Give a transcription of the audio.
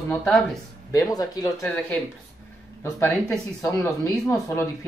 Notables. Vemos aquí los tres ejemplos. Los paréntesis son los mismos, solo difieren.